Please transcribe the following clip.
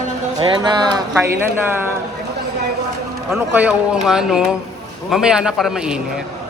Ayan na, kainan na. Ano kaya, oo nga no? Mamaya na para mainit.